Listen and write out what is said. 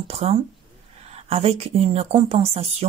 Emprunt avec une compensation.